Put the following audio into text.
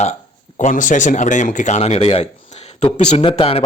Conversation അവിടെ നമുക്ക് കാണാനിടയായി. തൊപ്പി സുന്നത്താണ്.